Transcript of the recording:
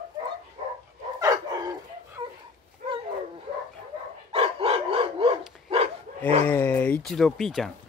一度ピーちゃん。